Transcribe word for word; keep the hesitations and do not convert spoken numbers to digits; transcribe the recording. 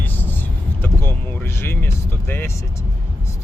В такому режимі сто десять.